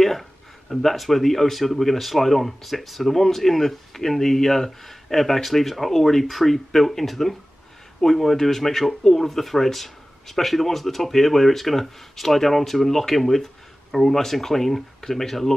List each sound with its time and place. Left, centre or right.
0.0 s speech: centre